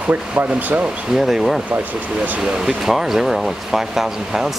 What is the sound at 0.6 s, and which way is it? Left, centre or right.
Speech, right.